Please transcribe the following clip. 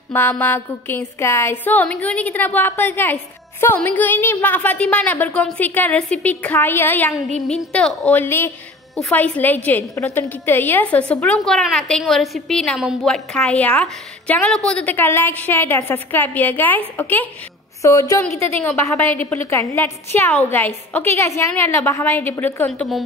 Mama Cooking guys. So, minggu ni kita nak buat apa guys? So, minggu ini Mak Fatimah nak berkongsikan resipi kaya yang diminta oleh Ufais Legend, penonton kita ya. So, sebelum korang nak tengok resipi nak membuat kaya, jangan lupa untuk tekan like, share dan subscribe ya guys. Okay? So, jom kita tengok bahan-bahan yang diperlukan. Let's ciao guys. Okay guys, yang ni adalah bahan-bahan yang diperlukan untuk membuat.